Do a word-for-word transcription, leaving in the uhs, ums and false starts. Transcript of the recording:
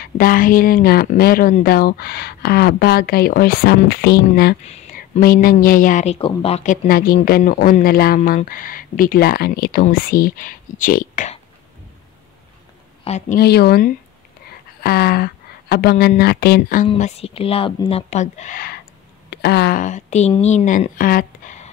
Dahil nga meron daw uh, bagay or something na may nangyayari kung bakit naging ganoon na lamang biglaan itong si Jake. At ngayon, uh, abangan natin ang masiklab na pag uh, tinginan at